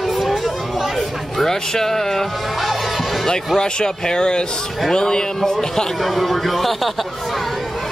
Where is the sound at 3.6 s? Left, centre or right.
Left.